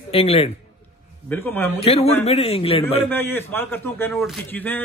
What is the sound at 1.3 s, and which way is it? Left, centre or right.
Speech, centre.